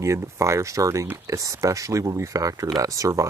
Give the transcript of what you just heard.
Fire starting, especially when we factor that survival.